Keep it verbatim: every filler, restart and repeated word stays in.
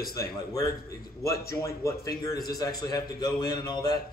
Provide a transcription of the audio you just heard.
This thing, like where, what joint, what finger does this actually have to go in and all that.